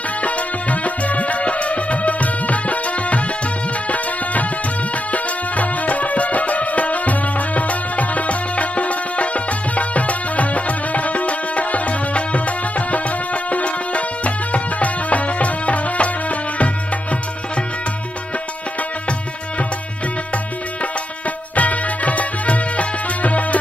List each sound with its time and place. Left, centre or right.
0.2 s music: left
21.5 s music: left